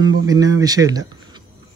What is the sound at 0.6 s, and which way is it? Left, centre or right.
Speech, centre.